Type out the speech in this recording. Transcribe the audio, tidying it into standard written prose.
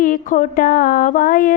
ખોટા.